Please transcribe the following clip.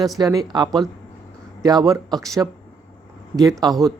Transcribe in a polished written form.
असल्याने आपण त्यावर आक्षेप घेत आहोत.